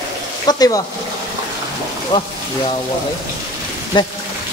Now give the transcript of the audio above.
Pati ba? Wah, yawa kay. Ne.